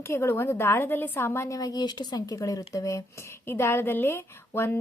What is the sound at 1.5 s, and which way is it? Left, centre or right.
Speech, left.